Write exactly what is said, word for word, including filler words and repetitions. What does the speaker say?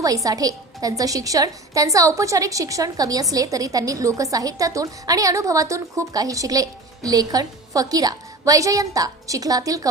साठे. त्यांचं शिक्षण त्यांचं औपचारिक शिक्षण कमी असले तरी त्यांनी लोकसाहित्यातून आणि अनुभवातून खूप काही शिकले. लेखन फकीरा, वैजयंता, चिखलातील.